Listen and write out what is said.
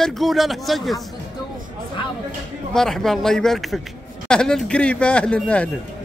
نقول الحصيص. مرحبا، الله يبارك فيك. أهلا قريبه، أهلا أهلا.